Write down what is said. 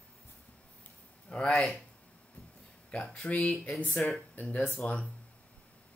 Alright, got 3 insert in this one.